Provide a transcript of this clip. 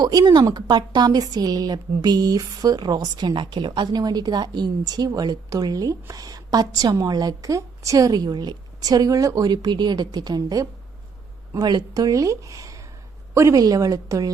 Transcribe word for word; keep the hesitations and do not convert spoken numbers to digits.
ഇന്ന് നമുക്ക് Pattambi സ്റ്റൈലിലെ beef roast ഉണ്ടാക്കിയല്ലോ. അതിന് വേണ്ടിയിട്ട് ഇതാ ഇഞ്ചി, വെളുത്തുള്ളി, പച്ചമുളക്, ചെറിയുള്ളി. ചെറിയുള്ളി ഒരു പിടി എടുത്തിട്ടുണ്ട്. വെളുത്തുള്ളി ഒരു വലിയ വെളുത്തുള്ളി.